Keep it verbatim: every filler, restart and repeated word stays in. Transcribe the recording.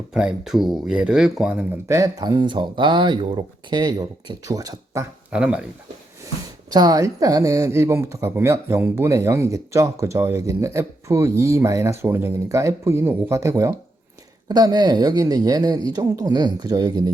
Prime 이 얘를 구하는 건데 단서가 요렇게 요렇게 주어졌다 라는 말입니다. 자, 일단은 일 번부터 가보면 영분의 영이겠죠. 그죠? 여기 있는 에프이 마이너스 오는 영이니까 에프이는 오가 되고요. 그 다음에 여기 있는 얘는 이 정도는, 그죠? 여기 있는.